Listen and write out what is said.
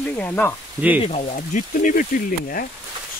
Tilling है ना जी, दिखाओ आप, जितनी भी टिलिंग है।